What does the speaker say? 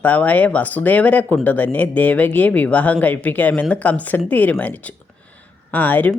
ഭർത്താവായ വസുദേവരെ കൊണ്ട് തന്നെ ദേവകിയെ വിവാഹം കഴിപ്പിക്കാമെന്ന് കംസൻ തീരുമാനിച്ചു. ആരും